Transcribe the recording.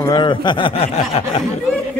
Ver.